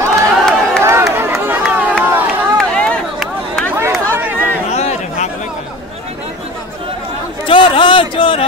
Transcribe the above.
चोर है, चोर।